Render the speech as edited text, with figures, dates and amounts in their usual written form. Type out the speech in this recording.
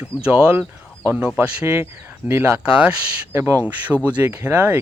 জল, অন্য পাশে নীল আকাশ এবং সবুজে ঘেরা।